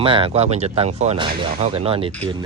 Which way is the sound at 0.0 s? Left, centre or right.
Centre.